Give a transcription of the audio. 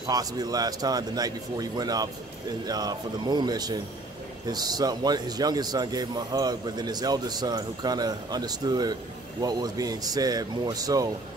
Possibly the last time, the night before he went out for the moon mission, his youngest son gave him a hug, but then his eldest son, who kind of understood what was being said more so,